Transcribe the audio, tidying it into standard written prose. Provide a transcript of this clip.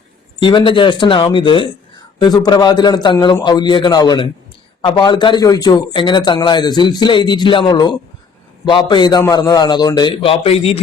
ഇവന്റെ ജ്യേഷ്ഠൻ ആമിദ് ഒരു സുപ്രഭാതത്തിലാണ് തങ്ങളും ഔലിയേക്കണാവുകയാണ്. അപ്പൊ ആൾക്കാർ ചോദിച്ചു എങ്ങനെ തങ്ങളായത്? സിൽസില എഴുതിയിട്ടില്ല എന്നുള്ളൂ, വാപ്പ എഴുതാൻ മറന്നതാണ്. അതുകൊണ്ട് വാപ്പ എഴുതിയിട്ടില്ല.